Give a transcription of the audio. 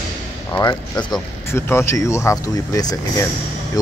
All right, let's go. If you touch it, you will have to replace it again.